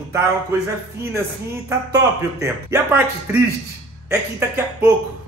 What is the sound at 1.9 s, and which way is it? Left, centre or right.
Speech, centre.